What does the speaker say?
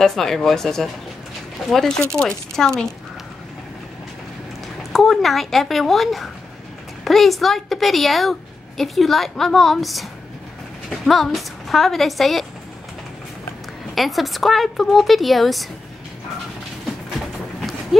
That's not your voice, is it? What is your voice? Tell me. Good night, everyone. Please like the video if you like my mom's. Mums, however they say it. And subscribe for more videos.